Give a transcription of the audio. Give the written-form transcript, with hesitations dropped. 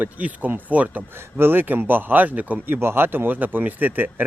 Із комфортом, великим багажником і багато можна помістити.